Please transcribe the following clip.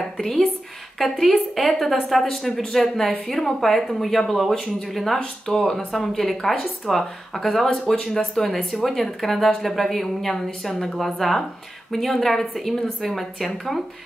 Catrice. Catrice — это достаточно бюджетная фирма, поэтому я была очень удивлена, что на самом деле качество оказалось очень достойное. Сегодня этот карандаш для бровей у меня нанесен на глаза. Мне он нравится именно своим оттенком.